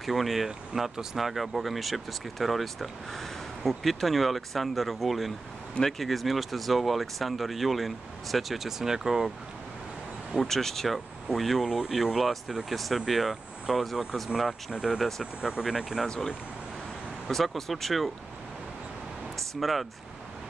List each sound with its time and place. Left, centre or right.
0.0 s speech: centre
10.3 s speech: centre
14.3 s speech: centre
17.3 s speech: centre
19.3 s speech: centre